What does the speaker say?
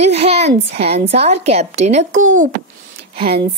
Hens. Hens are kept in a coop. Hens.